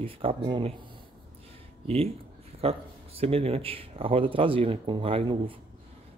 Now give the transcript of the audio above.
E ficar bom, né? E ficar semelhante à roda traseira, né? Com um raio novo.